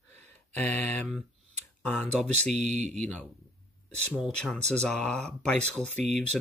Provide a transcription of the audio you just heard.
And obviously, you know, small chances are Bicycle Thieves.